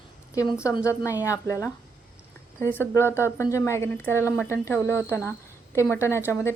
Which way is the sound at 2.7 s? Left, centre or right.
Centre.